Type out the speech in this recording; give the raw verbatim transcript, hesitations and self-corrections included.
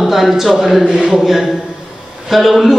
Ta ni chok an nei ho hian ka lo lu.